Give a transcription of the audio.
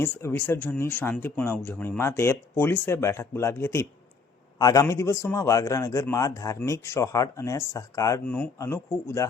વિસર્જનની શાંતિપૂર્ણ ઉજવણી માટે પોલીસે બેઠક બોલાવી હતી. આગામી દિવસોમાં વાગરા નગરમાં ધાર્મિક સૌહાર્દ અને સહકારનું અનોખું ઉદાહરણ.